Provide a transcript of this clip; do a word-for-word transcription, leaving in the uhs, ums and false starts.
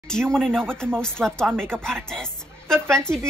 Do you want to know what the most slept on makeup product is? The Fenty Beauty.